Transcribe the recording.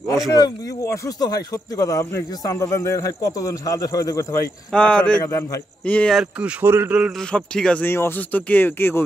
অসুস্থ ভাই, সত্যি কথা। আপনি কিছু চান্দা দেন ভাই, কতজন সাহায্য সহযোগিতা করতে ভাই, আরে টাকা দেন ভাই। আর শরীর টরীর সব ঠিক আছে, অসুস্থ কে কে?